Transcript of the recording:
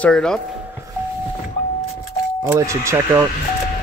Start it up. I'll let you check out.